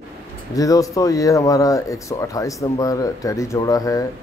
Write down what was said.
जी दोस्तों, ये हमारा 128 नंबर टेडी जोड़ा है।